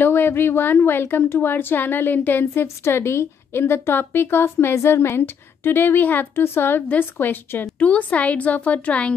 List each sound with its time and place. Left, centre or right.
0.0 s speech: left
4.7 s speech: left
7.8 s a woman's voice: left